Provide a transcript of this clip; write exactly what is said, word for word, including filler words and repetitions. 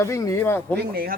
วิ่งหนีมาผม วิ่งหนีครับ